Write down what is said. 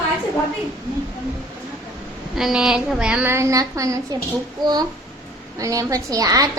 અને જો ભાઈ, આમાં નાખવાનો છે ભૂકો અને પછી આ.